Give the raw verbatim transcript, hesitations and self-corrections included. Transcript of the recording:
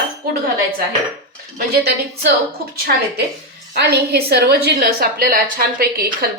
कूट घालायचा आहे, म्हणजे त्यांनी चव खूप छान येते. आणि हे सर्व जिन्नस आपल्याला छानपैकी खलबत्त्यात.